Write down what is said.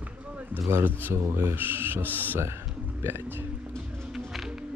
Дворцовое шоссе 5.